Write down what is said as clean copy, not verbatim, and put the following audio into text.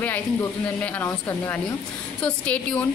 I think 2-3 दिन में announce करने वाली हूँ। So stay tune.